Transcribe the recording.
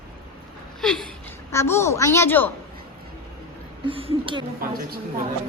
બાબુ, અહીંયા જો.